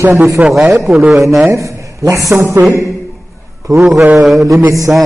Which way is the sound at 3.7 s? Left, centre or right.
Right.